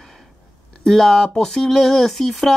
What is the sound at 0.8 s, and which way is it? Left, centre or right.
Speech, centre.